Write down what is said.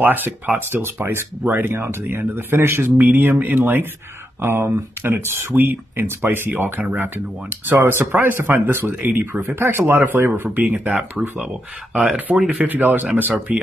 Classic pot still spice riding out into the end. The finish is medium in length, and it's sweet and spicy all kind of wrapped into one. So I was surprised to find this was 80 proof. It packs a lot of flavor for being at that proof level. At $40 to $50 MSRP,